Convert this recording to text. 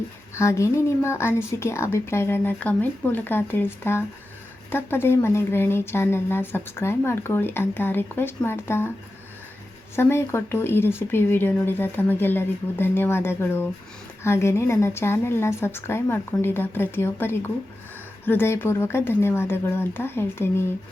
ಹಾಗೆಯೇ ನಿಮ್ಮ ಅನಿಸಿಕೆ ಅಭಿಪ್ರಾಯಗಳನ್ನು ಕಮೆಂಟ್ ಮೂಲಕ ತಿಳಿಸ್ತಾ, ತಪ್ಪದೇ ಮನೆ ಗೃಹಿಣಿ ಚಾನೆಲ್ನ ಸಬ್ಸ್ಕ್ರೈಬ್ ಮಾಡ್ಕೊಳ್ಳಿ ಅಂತ ರಿಕ್ವೆಸ್ಟ್ ಮಾಡ್ತಾ, ಸಮಯ ಕೊಟ್ಟು ಈ ರೆಸಿಪಿ ವಿಡಿಯೋ ನೋಡಿದ ತಮಗೆಲ್ಲರಿಗೂ ಧನ್ಯವಾದಗಳು. ಹಾಗೆಯೇ ನನ್ನ ಚಾನೆಲ್ನ ಸಬ್ಸ್ಕ್ರೈಬ್ ಮಾಡ್ಕೊಂಡಿದ್ದ ಪ್ರತಿಯೊಬ್ಬರಿಗೂ ಹೃದಯಪೂರ್ವಕ ಧನ್ಯವಾದಗಳು ಅಂತ ಹೇಳ್ತೀನಿ.